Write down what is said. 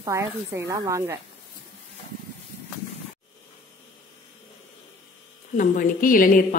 பாயாசம் செய்யலாம் வாங்க. நம்ம இன்னைக்கு இளநீர்.